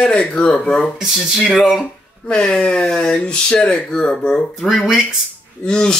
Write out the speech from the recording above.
That girl, bro. She cheated on him? Man, you share that girl, bro. 3 weeks? You.